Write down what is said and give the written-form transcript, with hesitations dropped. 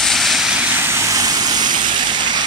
(no speech)